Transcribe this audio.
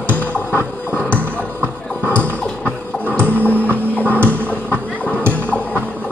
(no speech)